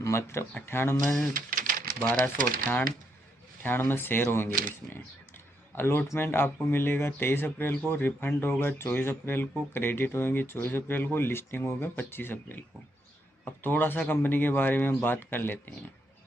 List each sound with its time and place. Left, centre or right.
0.0 s speech: left
2.0 s speech: left